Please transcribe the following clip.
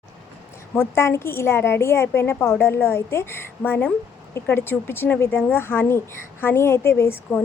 మొత్తానికి ఇలా రెడీ అయిపోయిన పౌడర్లో అయితే మనం ఇక్కడ చూపించిన విధంగా హనీ అయితే వేసుకొని.